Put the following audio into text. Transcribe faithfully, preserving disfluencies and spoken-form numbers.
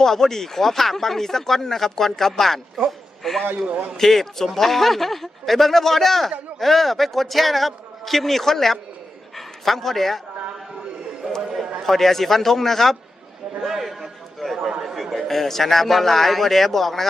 พ่อพอดีขอผากบางนี้สักก้อนนะครับก่อนกลับบ้าน เพราะว่าอยู่แต่ว่า เทพสมพร ไปเบิ่งนะพอเด้อเออ ไปกดแชร์นะครับ คลิปนี้คนแหลบ ฟังพ่อแด พ่อแดสีฟันธงนะครับ เออชนะบอลหลายพ่อแดบอกนะครับ